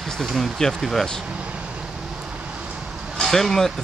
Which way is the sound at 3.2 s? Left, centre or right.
Centre.